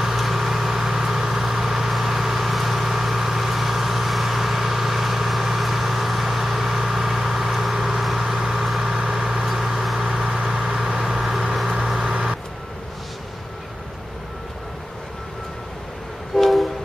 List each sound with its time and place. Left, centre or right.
0.0 s vehicle: centre
10.3 s vehicle: right
16.3 s train: centre